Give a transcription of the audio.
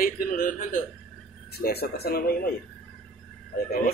Itu udah henteu. Lesot asa nama ieu mah ya. Aya kayaknya.